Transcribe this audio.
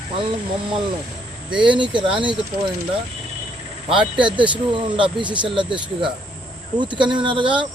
మమ్మల్ని దేనికి రానీకపోయిందా పార్టీ అధ్యక్షుడు ఉండ బీసీసీఎల్ అధ్యక్షుడిగా, బూత్ కన్వీనర్గా.